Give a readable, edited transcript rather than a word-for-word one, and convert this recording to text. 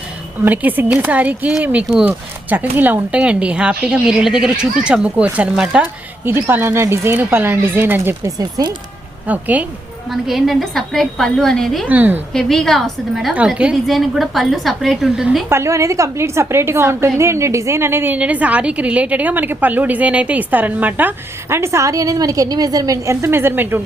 మనకి సింగిల్ శారీకి మీకు చక్కగా ఇలా ఉంటాయండి. హ్యాపీగా మీరు ఇళ్ళ దగ్గర చూపించి అమ్ముకోవచ్చు అనమాట. ఇది పలానా డిజైన్, పలానా డిజైన్ అని చెప్పేసి. ఓకే. మనకి ఏంటంటే సపరేట్ పళ్ళు అనేది హెవీగా వస్తుంది మేడం. ప్రతి డిజైన్ కూడా పళ్ళు సపరేట్ ఉంటుంది. పళ్ళు అనేది కంప్లీట్ సపరేట్ గా ఉంటుంది. అండ్ డిజైన్ అనేది ఏంటంటే సారీకి రిలేటెడ్ గా మనకి పళ్ళు డిజైన్ అయితే ఇస్తారనమాట. అండ్ సారీ అనేది మనకి ఎన్ని మెజర్మెంట్, ఎంత మెజర్మెంట్?